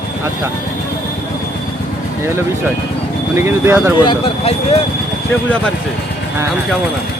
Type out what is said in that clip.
আচ্ছা, এই হলো বিষয়। উনি কিন্তু 2000 বললো। একবার খাইছে সে বুঝা পারছে আম কেমন আম।